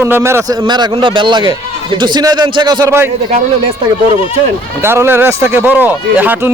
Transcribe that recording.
কোনটা মেরা, মেরা কোনটা বেল লাগে একটু চিনাই দেন শেখ ভাই। গারলের লেজ থাকে বড়, বলছেন? গারলের রেস থাকে বড়, হাঁটু।